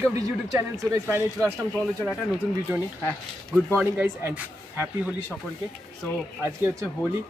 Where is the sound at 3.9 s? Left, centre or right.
Centre.